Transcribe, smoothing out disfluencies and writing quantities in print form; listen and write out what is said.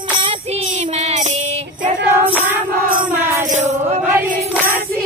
માસી મારે. તે તો મામો માર્યો વળી માસી.